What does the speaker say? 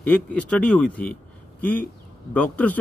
एक स्टडी हुई थी कि डॉक्टर्स।